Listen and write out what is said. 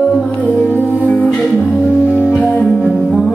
My illusion, my pattern.